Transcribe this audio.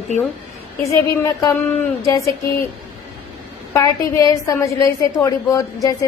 हूँ। इसे भी मैं कम, जैसे कि पार्टी वेयर समझ लो इसे, थोड़ी बहुत जैसे।